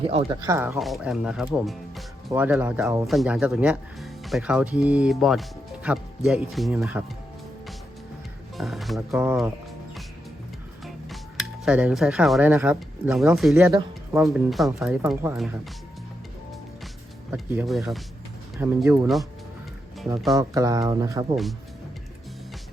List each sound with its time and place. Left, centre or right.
0.0 s speech: right
0.8 s speech: centre
8.5 s speech: centre
11.6 s a woman's voice: centre
17.3 s speech: centre
20.3 s speech: centre